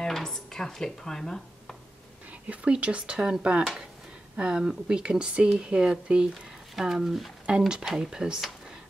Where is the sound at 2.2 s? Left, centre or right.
Right.